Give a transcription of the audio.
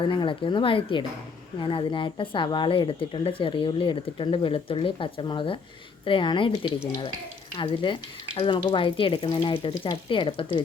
സാധനങ്ങളൊക്കെ ഒന്ന് വഴറ്റിയെടുക്കാം. ഞാൻ അതിനായിട്ട് സവാള എടുത്തിട്ടുണ്ട്, ചെറിയുള്ളി എടുത്തിട്ടുണ്ട്, വെളുത്തുള്ളി, പച്ചമുളക് ഇത്രയാണ് എടുത്തിരിക്കുന്നത്. അത് നമുക്ക് വഴറ്റിയെടുക്കുന്നതിനായിട്ടൊരു ചട്ടി അടുപ്പത്ത്.